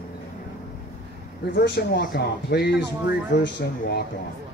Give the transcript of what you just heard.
Reverse and walk on, please. Reverse and walk on.